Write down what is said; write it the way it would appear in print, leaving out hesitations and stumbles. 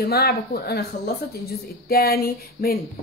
جماعة بكون أنا خلصت الجزء الثاني من.